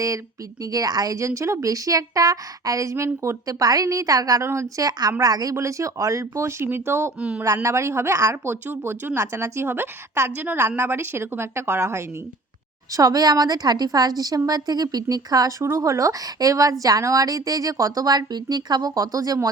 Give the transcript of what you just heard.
পিকনিকের আয়োজন ছিল, বেশি একটা অ্যারেঞ্জমেন্ট করতে পারিনি, তার কারণ হচ্ছে আমরা আগেই বলেছি অল্প সীমিত রান্নাবাড়ি হবে আর প্রচুর প্রচুর নাচানাচি হবে, তার জন্য রান্নাবাড়ি সেরকম একটা করা হয়নি। সবে আমাদের 31 ডিসেম্বর থেকে পিকনিক খাওয়া শুরু হলো। এবার জানুয়ারিতে যে কতবার পিকনিক খাবো, কত যে।